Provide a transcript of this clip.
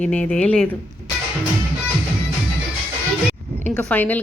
వినేదే లేదు. ఇంకా ఫైనల్.